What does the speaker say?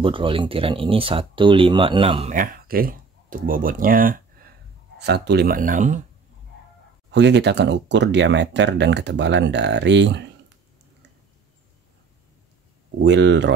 Bobot rolling tiran ini 156 ya. Oke, untuk bobotnya 156. Oke, kita akan ukur diameter dan ketebalan dari wheel.